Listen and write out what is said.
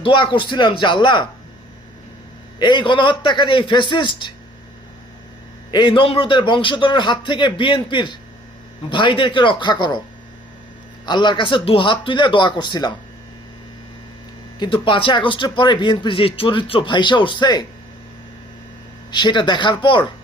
দোয়া করছিলাম যে আল্লাহ, এই গণহত্যাকারী, এই ফ্যাসিস্ট, এই নমরুদের বংশধরের হাত থেকে বিএনপির ভাইদেরকে রক্ষা করো। আল্লাহর কাছে দু হাত তুলে দোয়া করছিলাম। কিন্তু 5ই আগস্টের পরে বিএনপির যে চরিত্র ভাইসা উঠছে, সেটা দেখার পর।